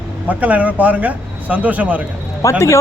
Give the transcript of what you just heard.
மக்கள் அனைவரும் பாருங்கள், சந்தோஷமாக இருங்க. 10க்கு.